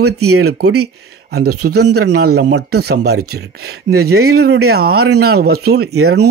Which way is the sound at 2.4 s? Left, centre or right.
Right.